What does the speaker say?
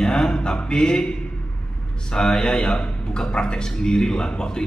Tapi saya ya buka praktek sendiri lah waktu.